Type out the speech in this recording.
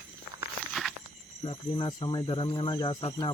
રાત્રિના સમય દરમિયાન જ આ સાપને.